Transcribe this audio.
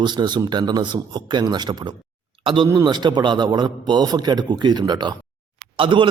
ജ്യൂസിനെസ്സും ടെൻഡർനെസ്സും ഒക്കെ അങ്ങ് നഷ്ടപ്പെടും. അതൊന്നും നഷ്ടപ്പെടാതെ വളരെ പെർഫെക്റ്റ് ആയിട്ട് കുക്ക് ചെയ്തിട്ടുണ്ട് കേട്ടോ. അതുപോലെ.